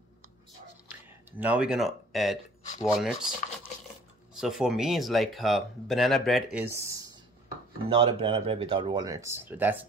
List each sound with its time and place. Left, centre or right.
1.4 s speech: centre
7.9 s speech: centre